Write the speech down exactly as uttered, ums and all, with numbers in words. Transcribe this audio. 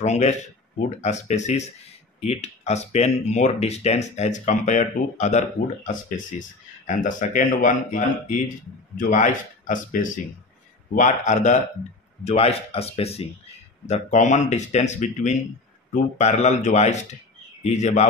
Strongest wood species. It span more distance as compared to other wood species. And the second one is joist spacing. What are the joist spacing? The common distance between two parallel joists is about.